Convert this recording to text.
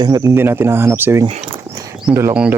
Hanggat hindi natin nahanap si Wing. Yung dala kong.